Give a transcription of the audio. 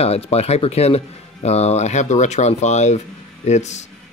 It's by Hyperkin. I have the Retron 5. It's